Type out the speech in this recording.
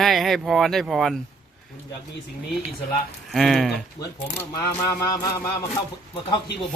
ให้พรให้พร คุณอยากมีสิ่งนี้อิสระ เออ เหมือนผมอะมา มาเข้าทีมกับ